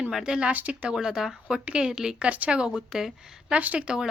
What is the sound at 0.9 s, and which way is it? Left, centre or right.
Speech, centre.